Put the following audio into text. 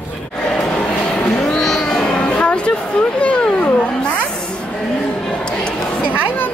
How's the food look? Say hi, Mama.